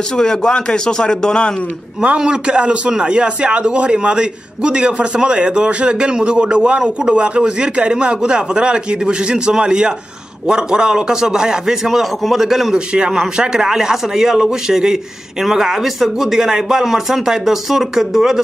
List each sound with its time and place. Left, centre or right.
0.1 s a man's voice: centre
2.1 s a man's voice: centre
12.7 s speech: right